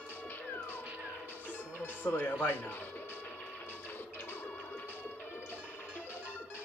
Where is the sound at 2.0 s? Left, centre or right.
Left.